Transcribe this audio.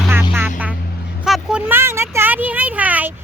ป่าป่าป่าขอบคุณมากนะจ๊ะที่ให้ถ่าย